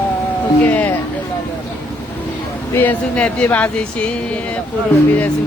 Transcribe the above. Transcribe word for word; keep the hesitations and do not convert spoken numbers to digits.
ဟုတ်ကဲ့ ပေးရစုနဲ့ပြေပါစေရှင်။ဖိုးတို့ပေးရစု။